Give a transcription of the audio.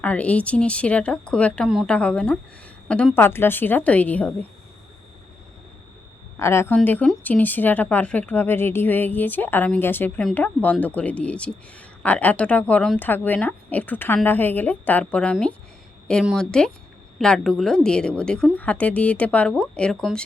আর এই চিনির শিরাটা খুব একটা মোটা হবে না, একদম পাতলা শিরা তৈরি হবে। আর এখন দেখুন চিনির শিরাটা পারফেক্টভাবে রেডি হয়ে গিয়েছে। আর আমি গ্যাসের ফ্লেমটা বন্ধ করে দিয়েছি। আর এতটা গরম থাকবে না, একটু ঠান্ডা হয়ে গেলে তারপর আমি এর মধ্যে লাড্ডুগুলো দিয়ে দেবো। দেখুন হাতে দিয়ে দিতে পারবো এরকম।